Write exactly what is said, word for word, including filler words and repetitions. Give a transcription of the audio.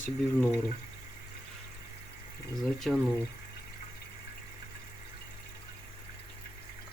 Собі в нору. Затягнув.